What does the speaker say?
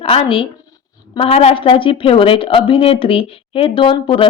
आणि महाराष्ट्राची फेवरेट अभिनेत्री हे दोन.